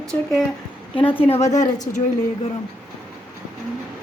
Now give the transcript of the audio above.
છે કે એનાથી ને વધારે છે, જોઈ લઈએ ગરમ.